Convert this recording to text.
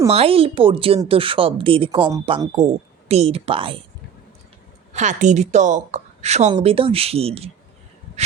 Mile পর্যন্ত শব্দের কম্পাঙ্ক টের পায়। হাতির ত্বক সংবেদনশীল।